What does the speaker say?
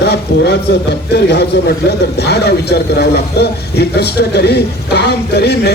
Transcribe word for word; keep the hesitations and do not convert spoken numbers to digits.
पोराचं दप्तर घ्यायचं म्हटलं तर दहा डाव विचार करावा लागतं. ही कष्टकरी, काम करी.